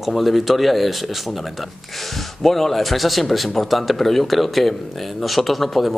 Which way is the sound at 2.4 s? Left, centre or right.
Centre.